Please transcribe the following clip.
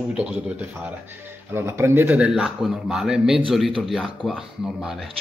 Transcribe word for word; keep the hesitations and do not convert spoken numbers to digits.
Subito cosa dovete fare. Allora, prendete dell'acqua normale, mezzo litro di acqua normale.